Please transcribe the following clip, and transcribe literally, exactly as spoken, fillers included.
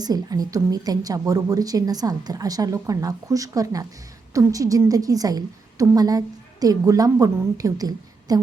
असेल आणि तुम्ही त्यांच्या बरोबरीचे नसाल तर अशा लोकांना खुश करण्यात तुमची जिंदगी जाईल. तुम्हाला ते गुलाम बनवून ठेवतील. तेव्हा.